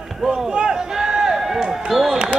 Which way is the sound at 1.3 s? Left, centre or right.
Centre.